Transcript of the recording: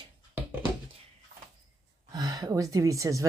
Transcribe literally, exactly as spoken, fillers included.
Ось дивіться,